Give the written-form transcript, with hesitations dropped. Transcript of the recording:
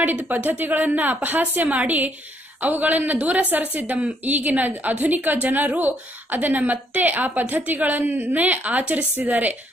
ಮಾಡಿದ ಪದ್ಧತಿಗಳನ್ನ ಅಪಹಾಸ್ಯ ಮಾಡಿ ಅವುಗಳನ್ನ ದೂರ ಸರಿಸಿದ್ದ ಈಗಿನ ಆಧುನಿಕ ಜನರು ಅದನ್ನ ಮತ್ತೆ ಆ ಪದ್ಧತಿಗಳನ್ನೇ ಆಚರಿಸ್ತಿದ್ದಾರೆ.